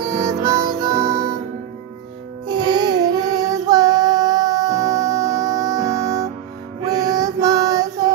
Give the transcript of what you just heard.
With my soul. It is well with my soul.